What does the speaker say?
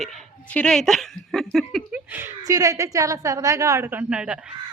చిరు అయితే చాలా సరదాగా ఆడుకుంటున్నాడు.